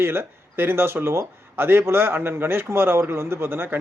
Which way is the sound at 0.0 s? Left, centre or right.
Right.